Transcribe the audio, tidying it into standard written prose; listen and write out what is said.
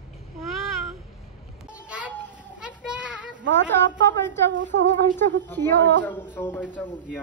맞아, 아빠 발자국, 서우 발자국 귀여워. 발자국, 서우 발자국이야.